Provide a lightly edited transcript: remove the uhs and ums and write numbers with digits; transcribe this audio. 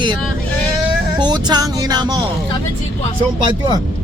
Putang ina mo. Song pa tua.